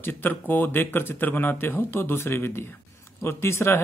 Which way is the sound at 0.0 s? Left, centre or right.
Left.